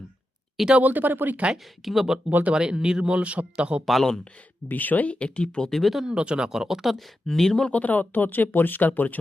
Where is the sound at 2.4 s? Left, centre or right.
Right.